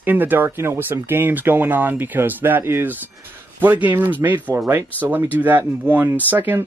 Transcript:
In the dark, you know, with some games going on, because that is what a game room's made for, right? So let me do that in 1 second.